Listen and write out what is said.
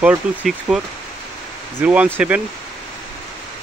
4264017।